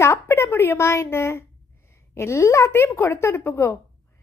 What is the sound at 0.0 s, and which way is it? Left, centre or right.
A woman's voice, left.